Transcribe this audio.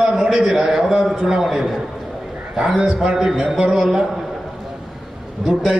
ನೋಡಿದ್ದೀರಾ ಯಾವ್ದಾದ್ರು ಚುನಾವಣೆಯಲ್ಲಿ? ಕಾಂಗ್ರೆಸ್ ಪಾರ್ಟಿ ಮೆಂಬರು ಅಲ್ಲ, ದುಡ್ಡ.